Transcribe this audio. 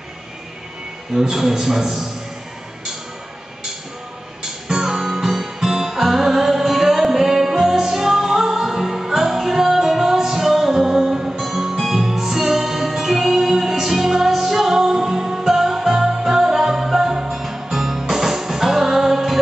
よろしくお願いします。諦めましょう、諦めましょう、すっきりしましょう。パパパラパ。